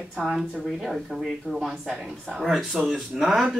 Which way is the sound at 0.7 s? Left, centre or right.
Centre.